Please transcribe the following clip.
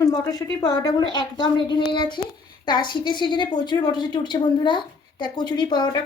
মটরশুঁটির পরোটাগুলো একদম রেডি হয়ে গেছে। তা শীতের সিজনে প্রচুর মটরশুঁটি উঠছে বন্ধুরা। তা কচুরি পরোটা।